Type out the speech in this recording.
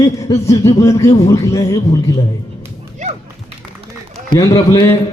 चड्डी पहन के फूल खिला है, फूल खिला है। यानंतर आपले.